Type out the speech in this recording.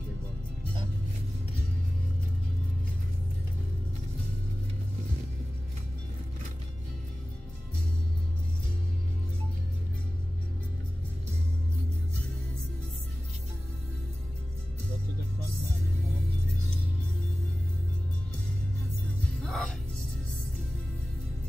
Go to the front, man.